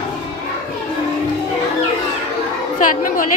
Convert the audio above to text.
साथ में बोले।